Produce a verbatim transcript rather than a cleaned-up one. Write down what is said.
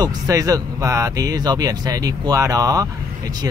Tục xây dựng và tí gió biển sẽ đi qua đó để chia.